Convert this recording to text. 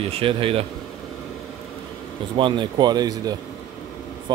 Your shed heater, because one, they're quite easy to